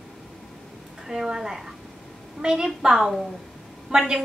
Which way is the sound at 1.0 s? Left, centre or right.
Centre.